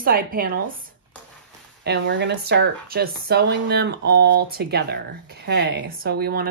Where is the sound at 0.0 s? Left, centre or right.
Right.